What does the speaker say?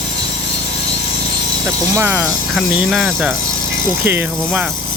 แต่ผมว่าคันนี้น่าจะโอเคครับผมว่า